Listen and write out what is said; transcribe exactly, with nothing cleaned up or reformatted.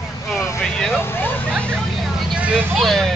Over you. This way.